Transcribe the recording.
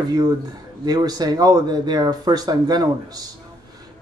Interviewed, they were saying, oh, they're first-time gun owners.